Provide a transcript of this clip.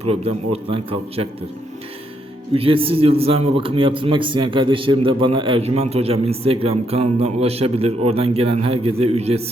Problem ortadan kalkacaktır. Ücretsiz yıldızname bakımı yaptırmak isteyen kardeşlerim de bana Ercüment Hocam Instagram kanalından ulaşabilir. Oradan gelen herkese ücretsiz.